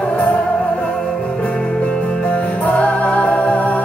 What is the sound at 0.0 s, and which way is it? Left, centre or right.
Music, left.